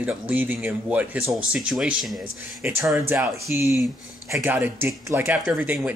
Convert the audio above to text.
Up leaving and what his whole situation is. It turns out he had got addicted, like after everything went